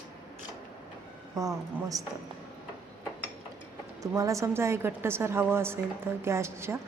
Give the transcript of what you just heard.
वा, मस्त. तुम्हाला समजा हे घट्टसर हवं असेल तर गॅसच्या.